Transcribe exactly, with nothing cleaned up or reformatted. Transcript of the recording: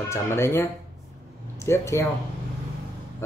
Chấm vào đây nhé. Tiếp theo.